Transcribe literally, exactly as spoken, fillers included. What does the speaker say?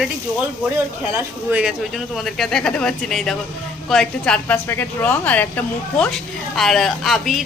Already জল ভরে ওর খেলা শুরু হয়ে গেছে, ওই জন্য তোমাদেরকে আর দেখাতে পারছি না। এই দেখো কয়েকটা চার পাঁচ প্যাকেট রং আর একটা মুখোশ আর আবির।